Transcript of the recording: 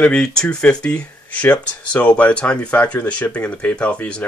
Going to be $250 shipped, so by the time you factor in the shipping and the PayPal fees and